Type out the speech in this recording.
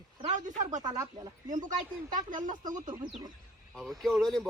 राहू दे सरबताला आपल्याला. लिंबू काय ते टाकलेलं नसतं उतरून उतरून. अगं, केवढं लिंबू.